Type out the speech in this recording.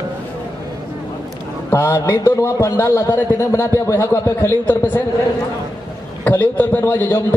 ᱟᱨ ᱱᱤᱛ ᱫᱚ ᱱᱚᱣᱟ ᱯᱟᱱᱰᱟᱞ ᱞᱟᱛᱟᱨ ᱨᱮ ᱛᱤᱱᱟᱹᱜ ᱢᱮᱱᱟᱜ ᱯᱮᱭᱟ ᱵᱚᱭᱦᱟ ᱠᱚ, ᱟᱯᱮ ᱠᱷᱟᱹᱞᱤ ᱩᱛᱟᱹᱨ ᱯᱮ ᱥᱮ, ᱠᱷᱟᱹᱞᱤ ᱩᱛᱟᱹᱨ ᱯᱮ ᱱᱚᱣᱟ ᱡᱚᱡᱚᱢ।